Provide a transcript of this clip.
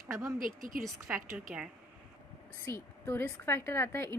अब हम देखते हैं कि रिस्क फैक्टर क्या है। सी तो रिस्क फैक्टर आता है।